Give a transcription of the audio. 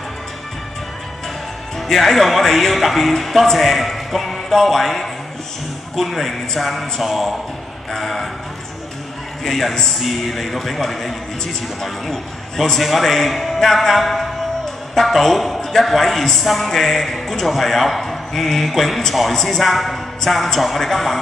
而喺度，我哋要特別多謝咁多位冠榮贊助嘅人士嚟到俾我哋嘅熱烈支持同埋擁護。同時，我哋啱啱得到一位熱心嘅觀眾朋友吳景才先生贊助我哋今晚。